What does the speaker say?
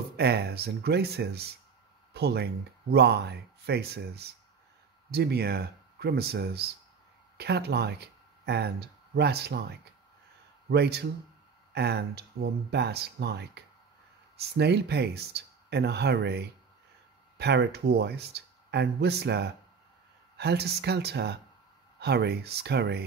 Of airs and graces, pulling wry faces, demure grimaces, cat-like and rat-like, ratel and wombat-like, snail-paced in a hurry, parrot-voiced and whistler, helter-skelter, hurry-scurry.